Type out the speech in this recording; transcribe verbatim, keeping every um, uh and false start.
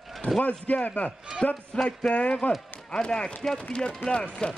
Troisième, Tom Slagter. À la quatrième place,